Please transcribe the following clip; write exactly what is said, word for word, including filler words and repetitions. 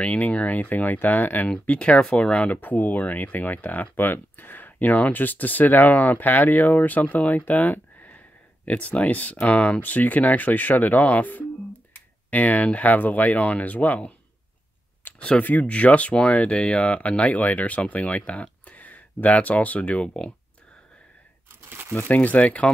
Raining or anything like that, and be careful around a pool or anything like that. But, you know, just to sit out on a patio or something like that, it's nice. Um, so you can actually shut it off and have the light on as well. So if you just wanted a, uh, a night light or something like that, that's also doable. The things that come